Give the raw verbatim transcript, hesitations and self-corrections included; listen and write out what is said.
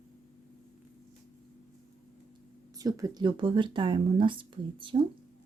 Цю петлю повертаємо на спицю.